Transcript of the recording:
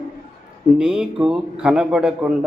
నీకు కనబడకుండా.